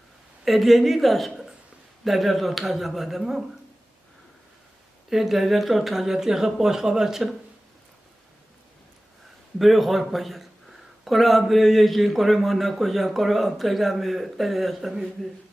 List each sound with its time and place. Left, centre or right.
0.5 s a man's voice: centre
5.1 s speech: centre
9.6 s a man's voice: centre